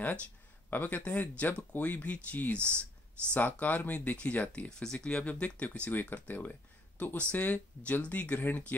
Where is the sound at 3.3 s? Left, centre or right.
Left.